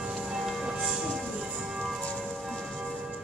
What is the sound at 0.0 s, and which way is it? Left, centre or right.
Church bell, centre.